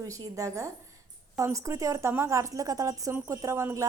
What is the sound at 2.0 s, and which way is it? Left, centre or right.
Speech, right.